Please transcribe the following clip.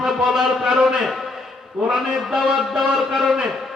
বলার কারণে, কোরআনের দাওয়াত দেওয়ার কারণে।